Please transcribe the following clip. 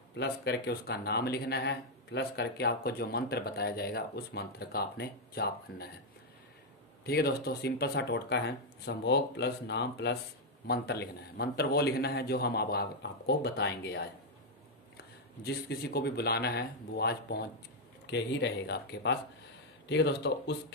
Plus करके उसका नाम लिखना है, प्लस करके आपको जो मंत्र बताया जाएगा उस मंत्र का आपने जाप करना है। ठीक है दोस्तों, सिंपल सा टोटका है। संभोग प्लस नाम प्लस मंत्र लिखना है। मंत्र वो लिखना है जो हम आपको बताएंगे आज। जिस किसी को भी बुलाना है वो आज पहुंच के ही रहेगा आपके पास। ठीक है दोस्तों, उसके।